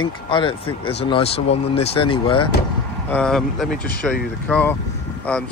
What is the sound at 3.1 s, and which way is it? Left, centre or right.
Speech, centre.